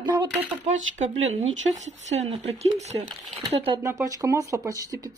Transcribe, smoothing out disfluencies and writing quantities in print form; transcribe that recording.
Одна вот эта пачка, блин, ничего себе цены, прикиньте. Вот эта одна пачка масла почти 500.